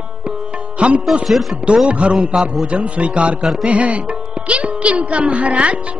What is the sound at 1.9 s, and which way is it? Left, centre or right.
A woman's voice, right.